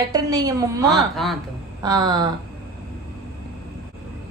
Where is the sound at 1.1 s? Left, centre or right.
Centre.